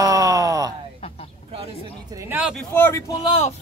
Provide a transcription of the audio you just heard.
Crowd is with me today. Now, before we pull off.